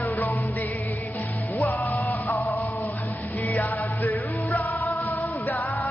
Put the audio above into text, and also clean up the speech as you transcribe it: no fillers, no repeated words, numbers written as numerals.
รมณ์ดี ว้าวอยากจะร้องได้